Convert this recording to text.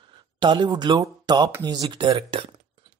టాలీవుడ్లో top music director.